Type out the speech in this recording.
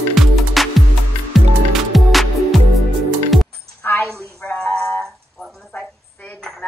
Hi Libra, welcome to Psychic Sid.